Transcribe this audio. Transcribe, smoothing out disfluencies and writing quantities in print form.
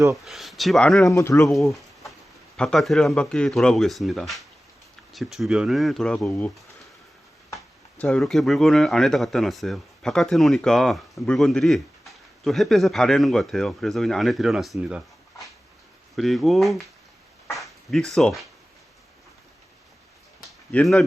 집 안을 한번 둘러보고 바깥을 한 바퀴 돌아보겠습니다. 집 주변을 돌아보고, 자, 이렇게 물건을 안에다 갖다 놨어요. 바깥에 놓으니까 물건들이 좀 햇빛에 바래는 것 같아요. 그래서 그냥 안에 들여놨습니다. 그리고 믹서, 옛날